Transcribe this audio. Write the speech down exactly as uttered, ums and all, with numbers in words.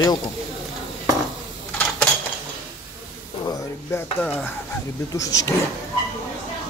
Тарелку. Ребята, ребятушечки.